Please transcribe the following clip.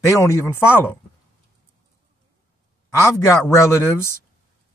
They don't even follow. I've got relatives.